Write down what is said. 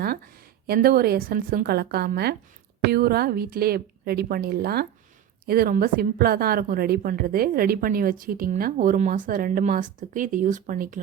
எந்த ஒரு எசன்ஸும் கலக்காமல் பியூராக வீட்டிலே ரெடி பண்ணிடலாம். இது ரொம்ப சிம்பிளாக தான் இருக்கும் ரெடி பண்ணுறது. ரெடி பண்ணி வச்சுக்கிட்டிங்கன்னா ஒரு மாதம் 2 மாதத்துக்கு இதை யூஸ் பண்ணிக்கலாம்.